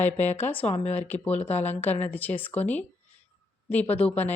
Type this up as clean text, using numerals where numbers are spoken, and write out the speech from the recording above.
అయిపోయాక స్వామివారికి పూలతో అలంకరణ అది చేసుకొని దీపధూప.